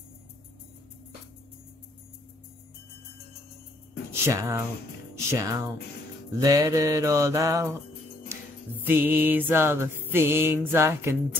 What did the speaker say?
Shout, shout, let it all out. These are the things I can do.